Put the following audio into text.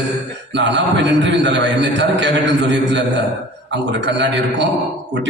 நானா போய் நின்றுவேன் தலைவா, என்னைத்தாலும் கேட்கட்டுன்னு சொல்லியிருக்கல. அங்கே ஒரு கண்ணாடி இருக்கும், கொட்டி.